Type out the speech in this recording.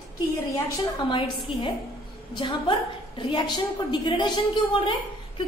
कि ये reaction amides की है, जहां पर रिएक्शन को डिग्रेडेशन क्यों बोल रहे हैं? क्योंकि